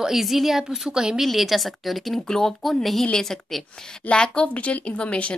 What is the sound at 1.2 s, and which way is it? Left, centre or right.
Speech, centre.